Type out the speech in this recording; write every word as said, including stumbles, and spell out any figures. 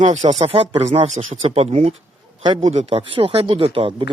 Признався, Асафат признався, що це подмут. Хай буде так. Все, хай буде так. Буде.